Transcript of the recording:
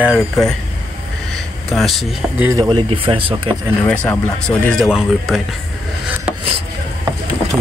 Repair. You can see this is the only different socket and the rest are black. So this is the one we repaired.